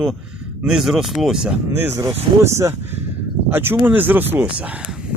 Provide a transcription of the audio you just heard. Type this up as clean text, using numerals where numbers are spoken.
Не зрослося. Не зрослося. А чому не зрослося?